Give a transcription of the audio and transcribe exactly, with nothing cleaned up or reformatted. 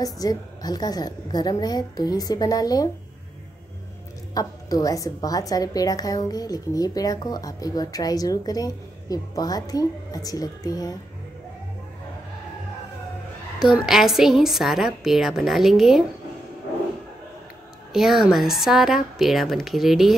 बस जब हल्का सा गर्म रहे तो ही इसे बना लें। अब तो ऐसे बहुत सारे पेड़ा खाए होंगे, लेकिन ये पेड़ा को आप एक बार ट्राई ज़रूर करें, ये बहुत ही अच्छी लगती है। तो हम ऐसे ही सारा पेड़ा बना लेंगे। यहाँ हमारा सारा पेड़ा बनके रेडी है।